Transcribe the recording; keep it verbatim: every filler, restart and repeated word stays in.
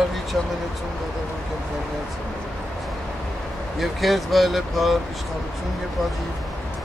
Արարիչ ամենեցուն դատավոր կենդանեաց եւ մեռելոց։ Եւ քեզ վայել է փառք, իշխանություն եւ պատիվ։